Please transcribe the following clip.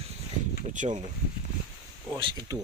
У цьому. Ось і тут.